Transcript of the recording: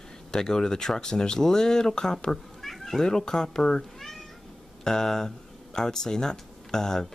that go to the trucks, and there's little copper, I would say not